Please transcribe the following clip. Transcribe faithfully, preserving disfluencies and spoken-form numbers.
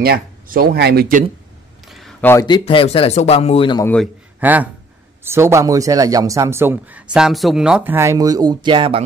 Nha, số hai mươi chín. Rồi tiếp theo sẽ là số ba mươi nè mọi người ha. Số ba mươi sẽ là dòng Samsung, Samsung Note hai mươi Ultra bản.